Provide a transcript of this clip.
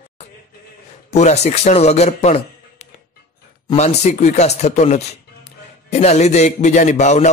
પૂરા શિક્ષણ વગર પણ માનસિક વિકાસ થતો નથી. એના લીધે એકબીજાની ભાવના.